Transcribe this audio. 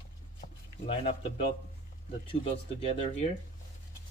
Line up the belt, the two belts together here.